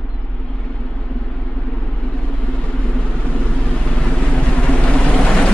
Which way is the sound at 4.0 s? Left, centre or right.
Left.